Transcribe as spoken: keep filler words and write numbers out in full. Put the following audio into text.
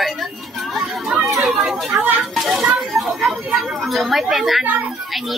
หนูไม่เป็นอันอันนี้。